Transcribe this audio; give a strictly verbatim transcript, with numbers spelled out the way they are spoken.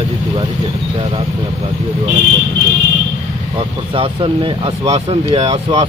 तिवारी की हत्या रात में अपराधियों द्वारा कर दी गई है और प्रशासन ने आश्वासन दिया है। आश्वासन।